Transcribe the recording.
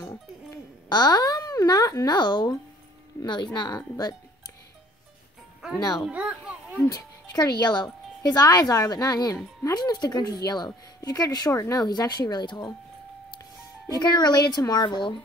Not, no. No, he's not, but no. Is your character yellow? His eyes are, but not him. Imagine if the Grinch was yellow. Is your character short? No, he's actually really tall. Is your character related to Marvel?